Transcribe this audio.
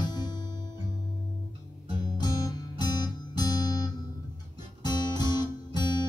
(no speech)